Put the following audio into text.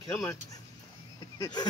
Come on.